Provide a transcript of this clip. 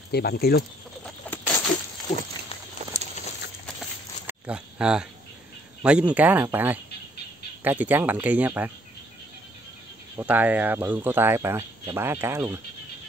Chơi bạnh kỳ luôn. Rồi mới dính cá nè các bạn ơi. Cá chỉ trắng bạnh kỳ nha các bạn. Cổ tay bự cổ tay các bạn ơi, chà bá cá luôn nè.